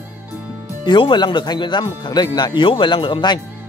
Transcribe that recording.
Yếu về năng lực, anh Nguyễn dám khẳng định là yếu về năng lực âm thanh.